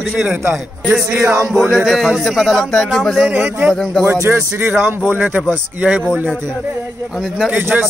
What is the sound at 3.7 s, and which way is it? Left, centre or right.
Speech, centre.